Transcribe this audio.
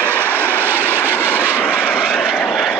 (no speech)